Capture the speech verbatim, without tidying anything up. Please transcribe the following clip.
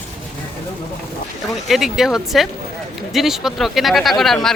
এবং এদিক দিয়ে হচ্ছে জিনিসপত্র কেনাকাটা করার।